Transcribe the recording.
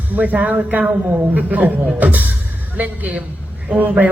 เมื่อเช้า9 โมง โอ้โห เล่นเกม ไป